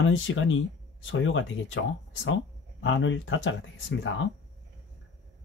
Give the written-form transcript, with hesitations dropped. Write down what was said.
많은 시간이 소요가 되겠죠. 그래서 많을 다자가 되겠습니다.